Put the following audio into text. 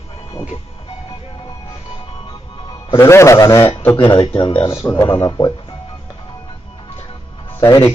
オッケー。これローラがね、得意なデッキなんだよね。そうだね。バナナっぽい。さあ、エレ